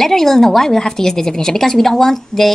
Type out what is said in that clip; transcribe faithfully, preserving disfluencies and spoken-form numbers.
Later you will know why we'll have to use this definition, because we don't want the